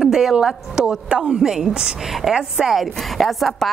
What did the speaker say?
Perdê-la totalmente. É sério, essa parte.